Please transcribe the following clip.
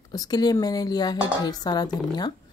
उसके लिए मैंने लिया है ढेर सारा धनिया।